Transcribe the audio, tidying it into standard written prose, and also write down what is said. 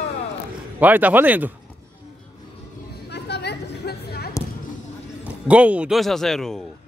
Vai, tá valendo. Gol, 2 a 0.